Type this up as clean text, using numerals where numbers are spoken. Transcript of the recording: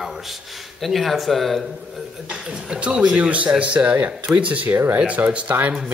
Hours. Then you have a tool we use as, Tweetz is here, right? Yeah. So it's time,